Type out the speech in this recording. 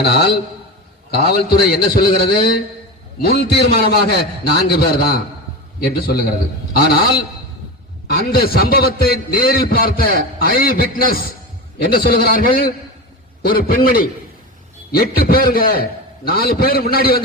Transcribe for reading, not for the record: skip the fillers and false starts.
ஆனால் காவல்துறை என்ன சொல்லுகிறது? முன் தீர்மானமாக 4 பேர் தான் என்று சொல்லுகிறது. ஆனால் அந்த சம்பவத்தை நேரில் பார்த்த ஐ விட்னஸ் என்ன சொல்லுகிறார்கள்? ஒரு பெண்மணி 8 பேருங்க, 4 பேர் முன்னாடி வந்து.